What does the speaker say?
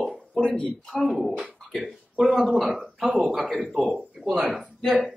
これにタウをかける。これはどうなるか。タウをかけると、こうなります。で、